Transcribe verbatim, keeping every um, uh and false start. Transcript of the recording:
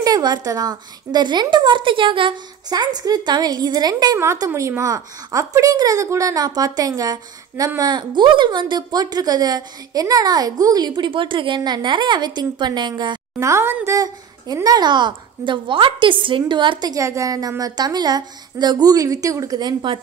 ரெண்டே வார்த்தை தான். இந்த ரெண்டு வார்த்தைக்காக சான்ஸ்கிரிட் தமிழ் இது ரெண்டையும் மாற்ற முடியுமா அப்படிங்கிறத கூட நான் பார்த்தேங்க. நம்ம கூகுள் வந்து போட்டிருக்கிறது என்னடா கூகுள் இப்படி போட்டிருக்கேன்னு நான் நிறையாவே திங்க் பண்ணேங்க. நான் வந்து என்னடா இந்த what is ரெண்டு வார்த்தைக்காக நம்ம தமிழை இந்த கூகுள் விட்டு கொடுக்குதேன்னு பார்த்தேன்.